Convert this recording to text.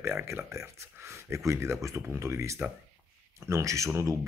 anche la terza. E quindi da questo punto di vista non ci sono dubbi.